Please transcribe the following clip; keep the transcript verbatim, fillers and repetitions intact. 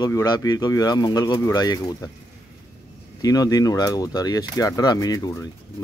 को भी उड़ा, पीर को भी उड़ा, मंगल को भी उड़ा। ये कबूतर तीनों दिन उड़ा कबूतर। ये इसकी हड्ड हरामी नहीं टूट रही।